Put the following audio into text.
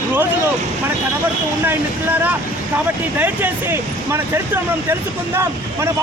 రోజులు మనకు కనబడుతూ ఉన్నాయి మిత్రులారా. కాబట్టి దయచేసి మన చరిత్ర మనం తెలుసుకుందాం. మన.